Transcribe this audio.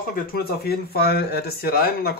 Wir tun jetzt auf jeden Fall das hier rein und dann